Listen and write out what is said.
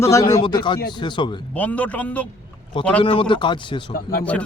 কতদিনের মধ্যে কাজ শেষ হবে? বন্ধ টন্ধ কতদিনের মধ্যে কাজ শেষ হবে? সেটা।